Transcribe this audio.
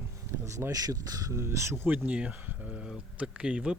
Значить, сьогодні такий випуск.